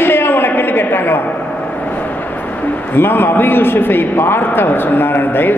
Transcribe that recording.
இல்லையா உனக்குன்னு கேட்டாங்களாம். இமாம் அபு யூசுஃபை பார்த்து அவர் சொன்னார், தயவு